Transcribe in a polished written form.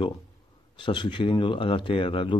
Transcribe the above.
Sta succedendo alla Terra.